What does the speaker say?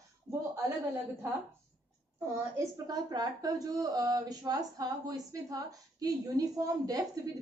वो अलग अलग था। इस प्रकार प्राट का जो विश्वास था वो इसमें था कि uniform depth with